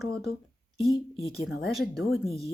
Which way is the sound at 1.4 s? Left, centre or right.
Left.